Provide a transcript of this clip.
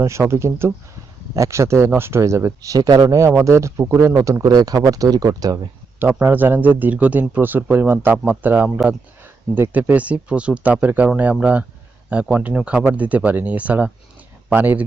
সবই কিন্তু একসাথে নষ্ট হয়ে যাবে। সে কারণে আমাদের পুকুরে নতুন করে খাবার তৈরি করতে হবে। তো আপনারা জানেন যে দীর্ঘদিন প্রচুর পরিমাণ তাপমাত্রা আমরা দেখতে পেয়েছি, প্রচুর তাপের কারণে আমরা কন্টিনিউ খাবার দিতে পারিনি। এছাড়া পানির